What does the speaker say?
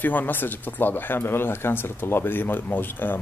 في هون message بتطلع أحيانا بيعملوا لها cancel الطلاب اللي هي.